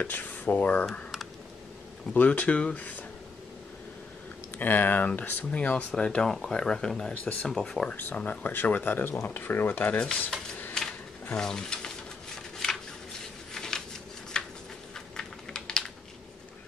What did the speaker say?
For Bluetooth and something else that I don't quite recognize the symbol for, so I'm not quite sure what that is. We'll have to figure what that is.